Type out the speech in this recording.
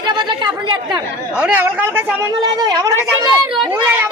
హైదరాబాద్ లో కాపురం చేస్తున్నాడు. అవును, ఎవరికాళ్ళకి సంబంధం లేదు, ఎవరికి సంబంధం? ఊళ్ళో.